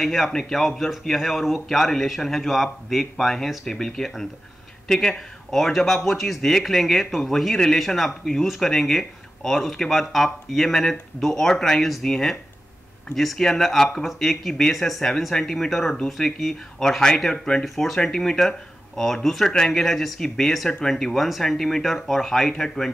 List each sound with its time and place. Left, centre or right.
0.0 s speech: centre